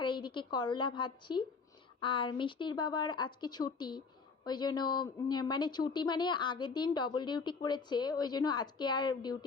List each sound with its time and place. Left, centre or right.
0.0 s a woman's voice: centre